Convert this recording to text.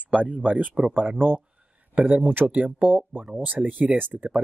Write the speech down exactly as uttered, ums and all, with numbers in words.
varios, varios, pero para no perder mucho tiempo, bueno, vamos a elegir este, ¿te parece?